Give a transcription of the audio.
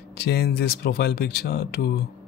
Change this profile picture to